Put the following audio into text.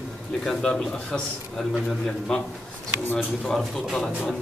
اللي كان دار بالأخص هذا المجال ديال الماء. ثم جيت وعرفت وطلعت.